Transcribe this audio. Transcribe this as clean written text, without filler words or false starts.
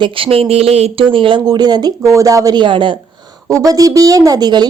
ദക്ഷിണേന്ത്യയിലെ ഏറ്റവും നീളം കൂടിയ നദി ഗോദാവരിയാണ്. ഉപദ്വീപീയ നദികളിൽ